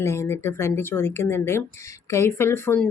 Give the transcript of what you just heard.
എന്നിട്ട് ഫ്രണ്ട് ചോദിക്കുന്നുണ്ട്, കൈഫൽ.